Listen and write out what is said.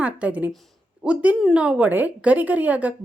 ಹಾಕ್ತಾಯಿದ್ದೀನಿ. ಉದ್ದಿನ ವಡೆ ಗರಿ ಗರಿಯಾಗಕ್ಕೆ.